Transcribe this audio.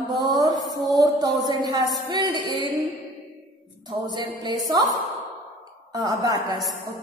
Number 4000 has filled in thousand place of abacus.